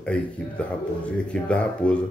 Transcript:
A equipe da Raposa. E a equipe da Raposa.